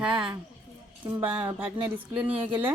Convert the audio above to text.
হ্যাঁ, কিংবা ভাগ্নের স্কুলে নিয়ে গেলে।